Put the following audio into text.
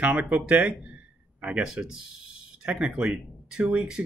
Comic Book Day. I guess it's technically 2 weeks